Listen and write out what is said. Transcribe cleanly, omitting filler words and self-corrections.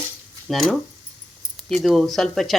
ನಾನು ಇದು ಸ್ವಲ್ಪ.